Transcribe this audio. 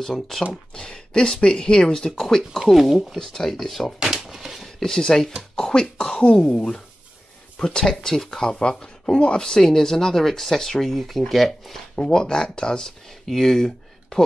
On top. This bit here is the QuickCool. Let's take this off. This is a QuickCool protective cover. From what I've seen, there's another accessory you can get, and what that does, you put